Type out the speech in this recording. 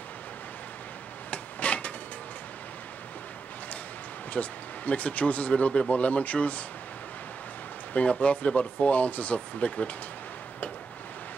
Just mix the juices with a little bit more lemon juice. Bring up roughly about 4 ounces of liquid.